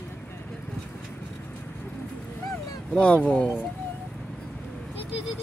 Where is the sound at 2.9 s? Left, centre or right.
Centre.